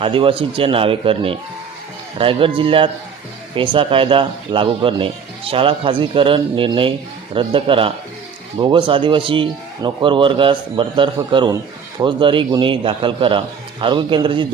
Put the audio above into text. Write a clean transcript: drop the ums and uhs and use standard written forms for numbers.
आदिवासींच्या नावे करणे, रायगड जिल्ह्यात पेसा कायदा लागू करणे, शाळा खाजगीकरण निर्णय रद्द करा, बोगस आदिवासी नोकरवर्गास बडतर्फ करून फौजदारी गुन्हे दाखल करा, आरोग्य केंद्राची.